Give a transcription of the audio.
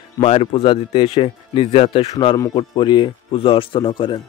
মায়ের পূজা দিতে এসে নিজে হাতে সোনার মুকুট পরিয়ে পূজা অর্চনা করেন।